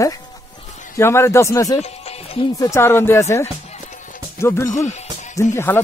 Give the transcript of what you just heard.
है कि हमारे 10 में से 3 से 4 बंदे ऐसे हैं जो बिल्कुल जिनकी हालत।